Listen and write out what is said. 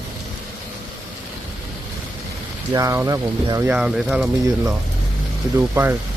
ยาวนะผมแถวยาวเลยถ้าเราไม่ยืนรอ ไปดูป้าย